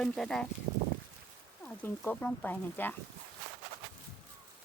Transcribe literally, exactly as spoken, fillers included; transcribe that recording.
นก็ได้ เอาดินกบลงไปนะจ๊ะ